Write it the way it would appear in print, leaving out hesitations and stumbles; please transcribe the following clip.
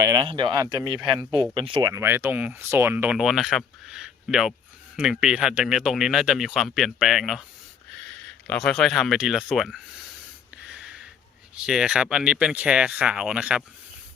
นะ เดี๋ยวอาจจะมีแผนปลูกเป็นสวนไว้ตรงโซนตรงโน้นนะครับ เดี๋ยว1 ปีถัดจากนี้ตรงนี้น่าจะมีความเปลี่ยนแปลงเนาะ เราค่อยๆทำไปทีละส่วน โอเคครับ อันนี้เป็นแคขาวนะครับ